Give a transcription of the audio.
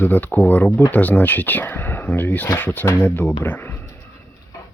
Додаткова робота, значить, звісно, що це не добре.